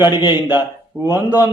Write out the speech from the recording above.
ಗಳಿಗೆಯಿಂದ ಒಂದೊಂದು.